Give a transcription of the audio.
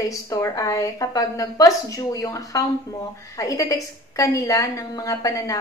Store ay kapag nag-past due yung account mo, ay itetext ka nila ng mga pananawag.